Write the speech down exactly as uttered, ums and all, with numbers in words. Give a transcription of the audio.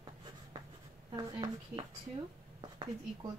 L N K two is equal